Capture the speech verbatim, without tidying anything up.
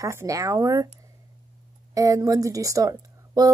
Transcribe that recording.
Half an hour? And when did you start? Well,